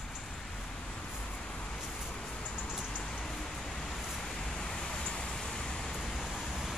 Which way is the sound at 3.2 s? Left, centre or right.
Centre.